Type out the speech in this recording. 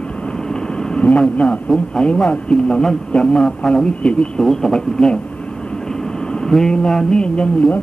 ไม่น่าสงสัยว่าสิ่งเหล่านั้นจะมาพาลวิเศษวิโสต่อไปอีกแล้ว เวลานี้ยังเหลือ